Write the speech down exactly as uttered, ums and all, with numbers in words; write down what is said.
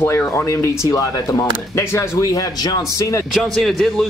player on M D T Live at the moment. Next, guys, we have John Cena. John Cena did lose